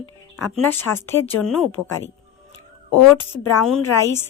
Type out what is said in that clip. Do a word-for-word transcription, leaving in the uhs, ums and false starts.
আপনার স্বাস্থ্যের জন্য উপকারী। Oats, brown rice.